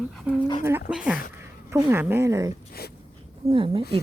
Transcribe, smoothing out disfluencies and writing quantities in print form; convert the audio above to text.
รักแม่อะพุ่งหาแม่เลย พุ่งหาแม่อิ่ม